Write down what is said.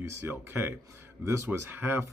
UCLK. This was half